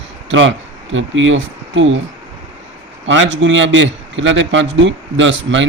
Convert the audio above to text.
ત્રણ. તો પી of two, 5 ગુણ્યા 2 કેટલા થાય? 5 દુ 10, માઇનસ.